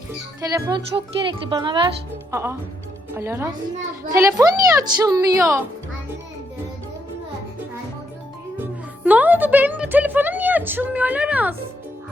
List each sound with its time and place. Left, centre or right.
0.4 s a woman's voice: centre
9.0 s a woman's voice: centre